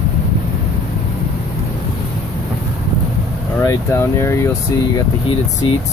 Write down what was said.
All right, down there you'll see you got the heated seats.